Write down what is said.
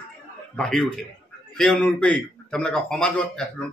বাঢ়ি উঠে। সেই অনুৰূপেই তেওঁলোকে সমাজত এজন।